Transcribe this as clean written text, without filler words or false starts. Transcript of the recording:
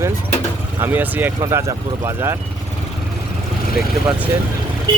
আমি আছি এখন রাজাপুর বাজার, দেখতে পাচ্ছেন।